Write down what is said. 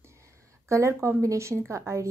Colour combination का idea.